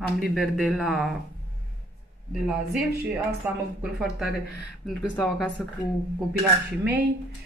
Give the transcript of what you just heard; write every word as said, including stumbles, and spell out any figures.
Am liber de la, de la azil și asta mă bucur foarte tare pentru că stau acasă cu copilașii mei.